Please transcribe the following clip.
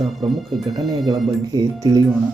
ಪ್ರಮುಖ ಘಟನೆಗಳ ಬಗ್ಗೆ ತಿಳಿಯೋಣ.